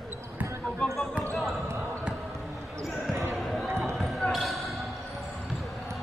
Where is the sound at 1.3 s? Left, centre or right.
Centre.